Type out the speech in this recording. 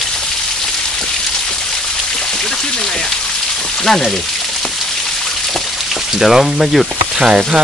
แล้วจะขึ้นยังไงอ่ะ นั่นน่ะดิ เดี๋ยวเรามาหยุดถ่ายภาพ